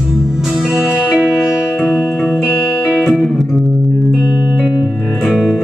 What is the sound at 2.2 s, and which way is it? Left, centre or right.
Music, centre.